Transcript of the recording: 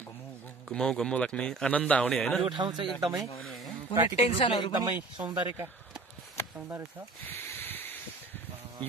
घुमाउ घुमाउ लाग्ने, आनन्द आउने हैन। यो ठाउँ चाहिँ एकदमै कुनै टेन्सनहरू एकदमै सौन्दर्य छ।